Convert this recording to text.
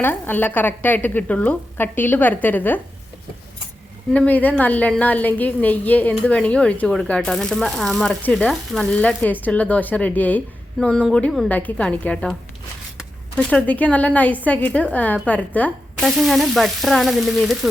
നല്ല കറക്റ്റായിട്ട് കിട്ടുള്ളൂ. കട്ടിയിൽ പരത്തരുത്. ഇതിന്റെ മീതെ നല്ലെണ്ണ അല്ലെങ്കിൽ നെയ്യ് എന്ത് വേണമെങ്കിൽ ഒഴിച്ചു കൊടുക്കാം കേട്ടോ. എന്നിട്ട് മറിച്ചിടുക. നല്ല ടേസ്റ്റുള്ള ദോശ റെഡിയായി. പിന്നെ ഒന്നും കൂടി ഉണ്ടാക്കി കാണിക്കാം കേട്ടോ. അപ്പോൾ ശ്രദ്ധിക്കുക, നല്ല നൈസാക്കിയിട്ട് പരത്തുക. പക്ഷേ ഞാൻ ബട്ടറാണ് ഇതിന്റെ മീതെ.